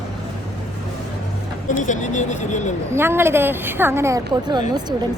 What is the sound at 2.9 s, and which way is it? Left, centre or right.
A woman's voice, centre.